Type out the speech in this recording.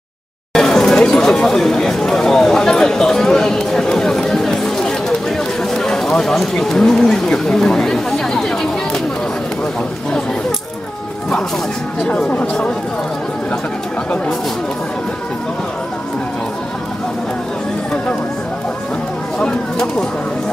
아까.